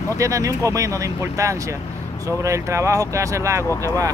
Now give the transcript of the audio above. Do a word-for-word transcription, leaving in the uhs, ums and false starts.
No tiene ni un comino de importancia sobre el trabajo que hace el agua que va.